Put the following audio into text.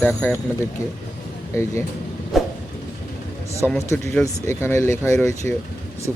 দেখায় আপনাদেরকে, এই যে সমস্ত ডিটেলস এখানে লেখাই রয়েছে।